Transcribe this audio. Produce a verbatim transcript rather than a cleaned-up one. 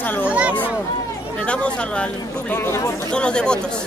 A los, le damos al, al público, a todos los devotos.